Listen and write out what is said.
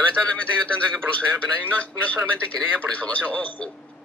Lamentablemente yo tendré que proceder penal, y no es solamente querella por difamación, ojo.